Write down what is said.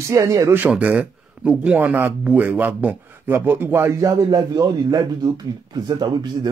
See any erosion there? Ne ogun na gbu ẹ wa gbọn. But wa ya vbe live, all the live video presenter wey be say dem.